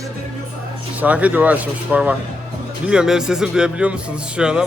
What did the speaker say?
Şarkıyı doğru açmış bak bak. Bilmiyorum, benim sesimi duyabiliyor musunuz şu an?